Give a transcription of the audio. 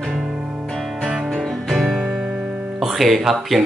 โอเคครับเพียง